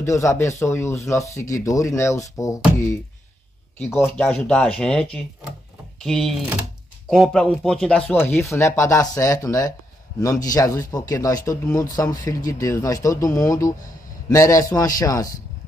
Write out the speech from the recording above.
Deus abençoe os nossos seguidores, né? Os povos que gostam de ajudar a gente, que compra um pontinho da sua rifa, né? Para dar certo, né? Em nome de Jesus, porque nós todo mundo somos filhos de Deus, nós todo mundo merece uma chance.